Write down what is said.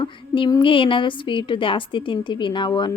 ನಿಮಗೆ ಏನಾದರೂ ಸ್ವೀಟು ಜಾಸ್ತಿ ತಿಂತೀವಿ ನಾವು ಅನ್ನೋ.